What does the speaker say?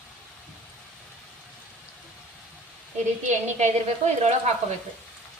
ಈ ರೀತಿ ಎಣ್ಣೆ ಕಾಯ್ದಿರ್ಬೇಕು, ಇದ್ರೊಳಗೆ ಹಾಕೋಬೇಕು.